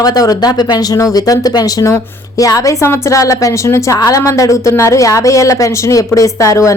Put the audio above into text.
తర్వాత వృద్ధాప్య పెన్షను, వితంతు పెన్షను, 50 సంవత్సరాల పెన్షను చాలా మంది అడుగుతున్నారు, 50 ఏళ్ల పెన్షన్ ఎప్పుడు ఇస్తారు అని.